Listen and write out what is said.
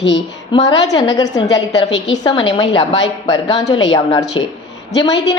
મહારાજા નગર સંજાલી તરફ એક ઈસમ અને મહિલા બાઇક પર ગાંજો લઈ આવનાર છે. જે માહિતીના